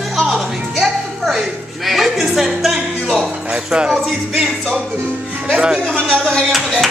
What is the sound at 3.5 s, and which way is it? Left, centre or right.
Speech, centre.